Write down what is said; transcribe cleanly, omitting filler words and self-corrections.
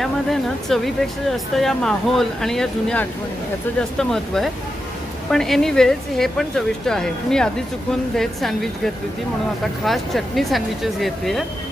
यामध्ये ना चवीपेक्षा जास्त या माहोल आणि या जुन्या आठवणी याचं जास्त महत्त्व आहे. पण एनिवेज हे पण चविष्ट आहे. मी आधी चुकून व्हेज सँडविच घेतली होती, म्हणून आता खास चटणी सँडविचेस घेतली आहे.